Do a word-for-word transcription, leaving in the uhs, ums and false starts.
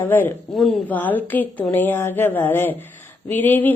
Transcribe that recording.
உன் வாழ்க்கை துணையாக வர விரைவில்.